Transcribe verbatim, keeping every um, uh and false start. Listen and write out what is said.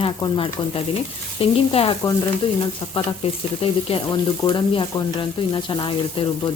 ಹಾಕೊಂಡು ಮಾಡ್ಕೊತಾ ಇದ್ದೀನಿ. ತೆಂಗಿನಕಾಯಿ ಹಾಕೊಂಡ್ರಂತೂ ಇನ್ನೊಂದು ಸಖತ್ತಾಗಿ ಟೇಸ್ಟ್ ಇರುತ್ತೆ. ಇದಕ್ಕೆ ಒಂದು ಗೋಡಂಬಿ ಹಾಕೊಂಡ್ರಂತೂ ಇನ್ನೂ ಚೆನ್ನಾಗಿರುತ್ತೆ ರುಬ್ಬೋದು.